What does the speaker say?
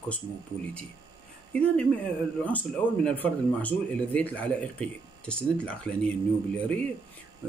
كوسموبوليتية. إذا العنصر الأول من الفرد المعزول إلى الذات العلائقية. تستند العقلانية النيوبلارية.